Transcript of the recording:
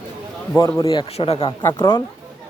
বরবরি 100 টাকা। কাঁকরোল?